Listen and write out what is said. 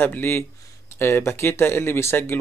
لباكيتا اللي بيسجل.